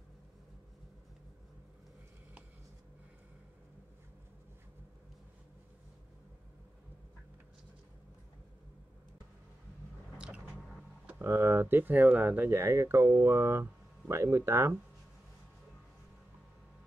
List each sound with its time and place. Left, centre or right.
10.1 s squish: centre
11.2 s speech: right
12.4 s speech: right